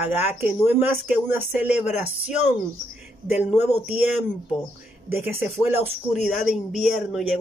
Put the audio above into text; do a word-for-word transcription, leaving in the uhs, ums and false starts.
Que no es más que una celebración del nuevo tiempo, de que se fue la oscuridad de invierno y llegó.